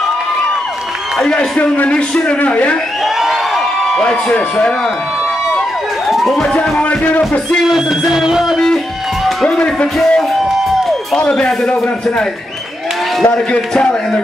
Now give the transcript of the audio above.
Are you guys feeling the new shit or no, yeah? Righteous, right on. One more time, I want to give it up for Silas and Santa Lobby, Remedy for Kill, all the bands that open up tonight. A lot of good talent in the